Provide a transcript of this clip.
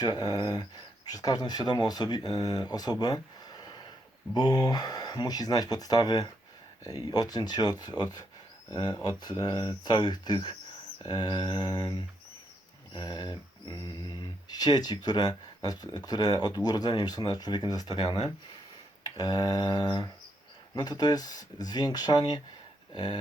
Przez każdą świadomą osobę, bo musi znać podstawy i odciąć się od całych tych sieci, które od urodzenia już są nad człowiekiem zastawiane. No to to jest zwiększanie.